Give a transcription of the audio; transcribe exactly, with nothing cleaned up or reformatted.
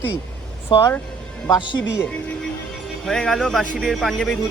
For বাসি বিয়ে হয়ে গেল, বাসি বিয়ের পাঞ্জাবি ধুতি।